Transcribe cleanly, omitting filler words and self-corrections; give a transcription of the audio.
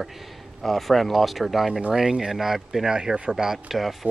Our friend lost her diamond ring, and I've been out here for about 4.